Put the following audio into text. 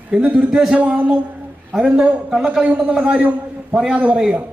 എന്ത് ദുരുദ്ദേശമാണെന്നും അവരെന്തോ കള്ളക്കളിയുണ്ടെന്നുള്ള കാര്യം പറയാതെ പറയുക.